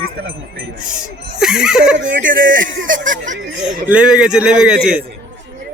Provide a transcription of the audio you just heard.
লেবে গেছে, লেবে গেছে।